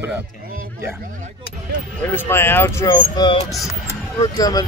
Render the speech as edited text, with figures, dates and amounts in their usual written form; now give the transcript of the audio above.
Yeah. Here's my outro, folks. We're coming.